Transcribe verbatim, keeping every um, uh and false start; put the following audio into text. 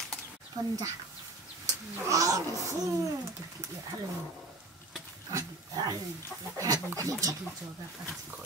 Punja.